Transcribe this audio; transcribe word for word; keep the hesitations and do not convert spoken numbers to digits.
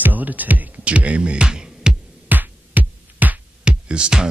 Soul to take. Jamie. It's time.